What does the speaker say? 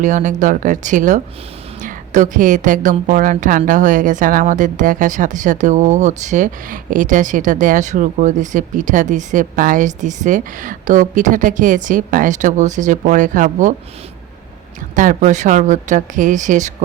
অনেক দরকার ছিল। তো খেয়ে তো একদম পরাণ ঠান্ডা হয়ে গেছে। আর আমাদের দেখার সাথে সাথে ও হচ্ছে এটা সেটা দেয়া শুরু করে দিছে, পিঠা দিছে, পায়েস দিছে। তো পিঠাটা খেয়েছি, পায়েসটা বলছে যে পরে খাবো। তারপর শরবতটা খেয়ে শেষ।